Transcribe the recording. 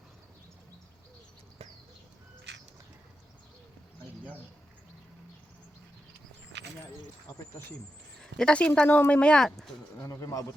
Ay, yan. Anya, apit tasim. Itasim tano may mayat. Ano kayo maabot?